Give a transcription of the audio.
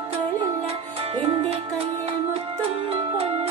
മക്കളില്ല, എന്റെ കയ്യിൽ മുത്തും.